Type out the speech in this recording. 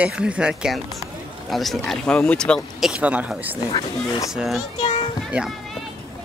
5 minuten herkend. Nou, dat is niet erg, maar we moeten wel echt wel naar huis nu. Dus ja.